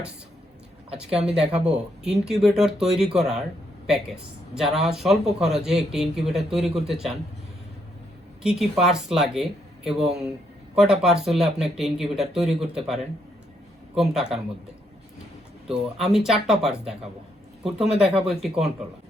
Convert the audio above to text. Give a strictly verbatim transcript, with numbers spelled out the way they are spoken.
আজকে আমি দেখাবো ইনকিউবেটর তৈরি করার প্যাকেজ। যারা স্বল্প খরচে একটি ইনকিউবেটর তৈরি করতে চান, কি কি পার্টস লাগে এবং কয়টা পার্টস হলে আপনি একটা ইনকিউবেটর তৈরি করতে পারেন কম টাকার মধ্যে। তো আমি চারটা পার্টস দেখাবো। প্রথমে দেখাবো একটি কন্ট্রোলার।